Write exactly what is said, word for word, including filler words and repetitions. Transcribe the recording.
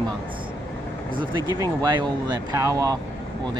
Months. Because if they're giving away all of their power or their